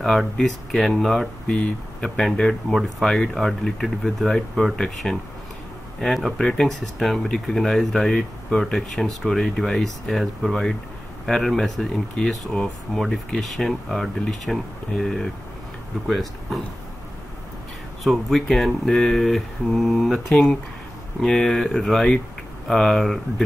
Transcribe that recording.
Or disk cannot be appended, modified or deleted with write protection. An operating system recognizes write protection storage device as provide error message in case of modification or deletion request. So we can nothing write or